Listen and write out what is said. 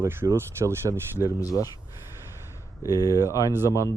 Uğraşıyoruz. Çalışan işçilerimiz var. Aynı zamanda